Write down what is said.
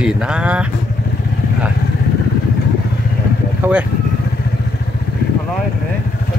Thin a tho e.